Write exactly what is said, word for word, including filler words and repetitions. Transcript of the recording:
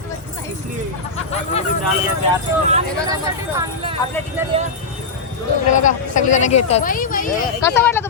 हे बघा मस्त. इकडे बघा, सगळेजण घेतात. कसं वाटलं?